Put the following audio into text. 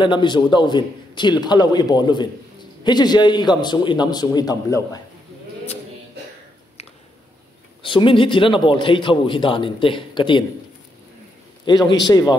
Nam i zo da uvin, thil phalou ibol uvin. Hiche jeh a igamsung, inamsung hi damlou ahi. Sum in hi thil ana bol thei thou hi dan inte, katin. Ei jong hi sei vang.